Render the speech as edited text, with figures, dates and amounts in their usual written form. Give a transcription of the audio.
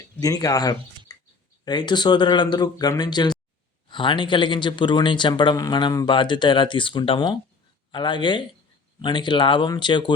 దీనికి ఆహారం. రైతు సోదరులందరూ గమనించాల్సిన, హాని కలిగించే పురుగుని చంపడం మనం బాధ్యత ఎలా తీసుకుంటామో అలాగే మనకి లాభం చేకూర్చే.